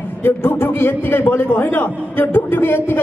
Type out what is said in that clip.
यो ढुकढुकी यत्तिकै बलेको होइन, यो ढुकढुकी यत्तिकै।